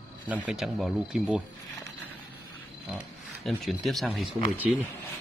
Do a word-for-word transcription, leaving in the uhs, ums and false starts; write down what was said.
Năm cánh trắng blue kim bôi. Đó. Em chuyển tiếp sang hình số mười chín này.